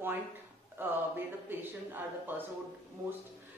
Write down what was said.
Point where the patient or the person would most